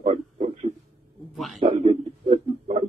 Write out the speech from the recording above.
By the country. That's been by.